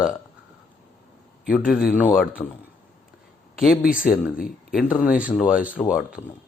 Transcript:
యూటిలిటీను వాడుతున్నాం. కేబీసీ అనేది ఇంటర్నేషనల్ వాయిస్లో వాడుతున్నాం.